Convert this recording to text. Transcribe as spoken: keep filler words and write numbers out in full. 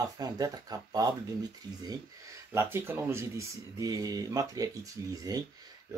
Afin d'être capable de maîtriser la technologie des, des matériels utilisés.